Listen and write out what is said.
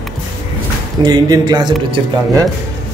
இங்கே இந்தியன் கிளாஸெட் வச்சுருக்காங்க.